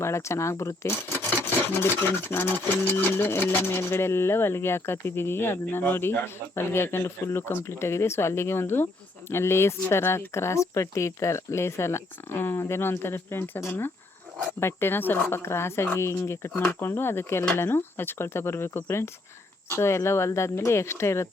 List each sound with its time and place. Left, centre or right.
0.0 s speech: left
1.6 s speech: left